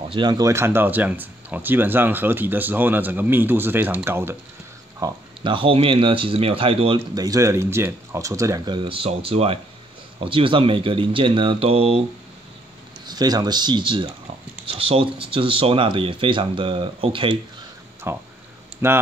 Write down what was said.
就像各位看到这样子，哦，基本上合体的时候呢，整个密度是非常高的。好，那后面呢，其实没有太多累赘的零件，好，除这两个手之外，哦，基本上每个零件呢都非常的细致啊，好，收纳的也非常的 OK，好，那。